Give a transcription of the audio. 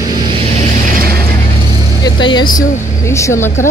Это я все еще на